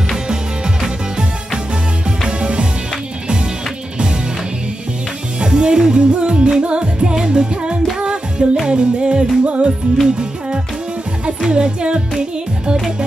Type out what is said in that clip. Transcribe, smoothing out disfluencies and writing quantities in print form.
寝る準備も全部完了。誰にメールをする時間。明日はちょっぴりお出か。